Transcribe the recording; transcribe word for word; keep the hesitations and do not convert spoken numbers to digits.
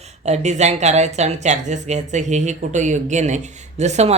Design करायचं आणि charges घ्यायचं हेही कुठं योग्य नाही. जसं मला.